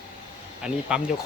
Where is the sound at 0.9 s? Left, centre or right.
Centre.